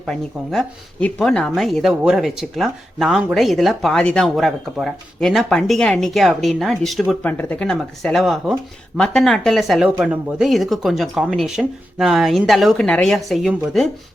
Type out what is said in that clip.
பண்ணிக்கோங்க. இப்போ நாம் இதை ஊற வச்சுக்கலாம். நான் கூட இதில் பாதி தான் ஊற வைக்க போகிறேன். ஏன்னா பண்டிகை அன்னைக்கு அப்படின்னா டிஸ்ட்ரிபியூட் பண்ணுறதுக்கு நமக்கு செலவாகும். மற்ற நாட்டில் செலவு பண்ணும்போது இதுக்கு கொஞ்சம் காம்பினேஷன் இந்த அளவுக்கு நிறையா செய்யும்போது.